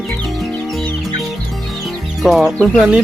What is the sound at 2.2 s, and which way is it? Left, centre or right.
Speech, centre.